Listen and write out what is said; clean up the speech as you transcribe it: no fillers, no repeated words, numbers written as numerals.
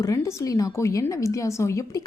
ரெண்டு சுழினாக்கும் என்ன வித்தியாசம், எப்படி